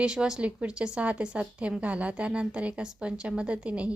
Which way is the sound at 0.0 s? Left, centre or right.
Centre.